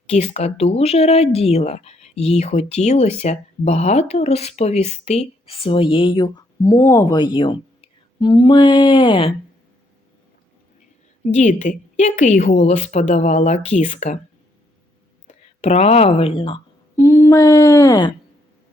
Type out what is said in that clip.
Кіска дуже раділа, їй хотілося багато розповісти своєю мовою. Ме. Діти, який голос подавала кіска? Правильно, ме.